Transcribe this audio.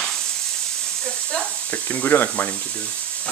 Как что? Как кенгуренок маленький, говорю.